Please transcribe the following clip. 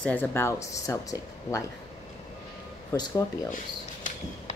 Says about Celtic life for Scorpios.